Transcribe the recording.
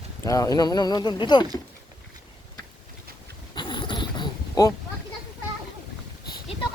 Ah, inom, inom, inom, dito. Oh. Dito.